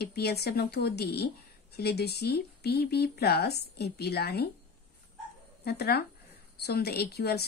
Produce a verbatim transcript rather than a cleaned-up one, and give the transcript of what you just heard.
A P L C M ꯂꯧꯊꯣꯛꯑꯗꯤ ꯁꯤ ꯂꯩꯗꯣꯏꯁꯤ P B plus A P ꯂꯥꯛꯑꯅꯤ ꯅꯠꯇ꯭ꯔꯥ? ꯁꯣꯝꯗ A Q L.